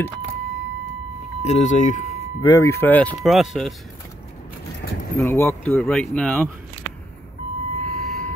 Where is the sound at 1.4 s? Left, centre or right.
Left.